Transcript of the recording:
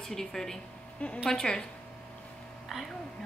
Tutti Frutti. Mm-mm. What's yours? I don't know.